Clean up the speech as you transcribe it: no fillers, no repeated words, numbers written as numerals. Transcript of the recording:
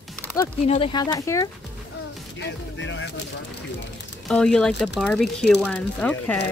Look, you know they have that here? Yeah, but they don't have the barbecue ones. Oh, you like the barbecue ones. Okay.